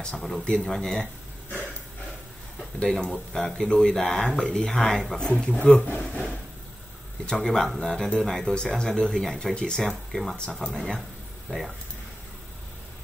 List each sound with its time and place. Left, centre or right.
0.1 s speech: centre
2.8 s speech: centre
5.2 s speech: centre
5.9 s speech: left
7.2 s speech: centre
11.5 s speech: left